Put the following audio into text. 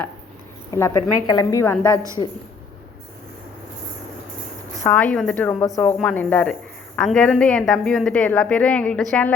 எல்லா பேருமே கிளம்பி வந்தாச்சு. சாய் வந்துட்டு ரொம்ப சோகமாக நின்றார். அங்கேருந்து என் தம்பி வந்துட்டு எல்லா பேரும் எங்களோட சேனலை.